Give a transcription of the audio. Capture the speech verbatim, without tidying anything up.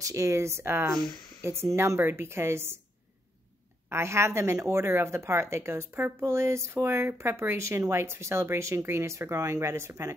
Is um, it's numbered because I have them in order of the part that goes purple is for preparation, white's for celebration, green is for growing, red is for